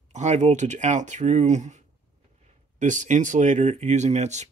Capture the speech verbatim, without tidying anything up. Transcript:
high voltage out through this insulator using that